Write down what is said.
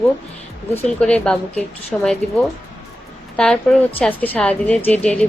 গোসল করে বাবুকে একটু সময় দিব। তারপরে হচ্ছে আজকে সারাদিনে যে ডেলি।